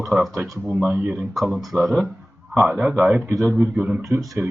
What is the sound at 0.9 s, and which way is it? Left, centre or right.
Speech, right.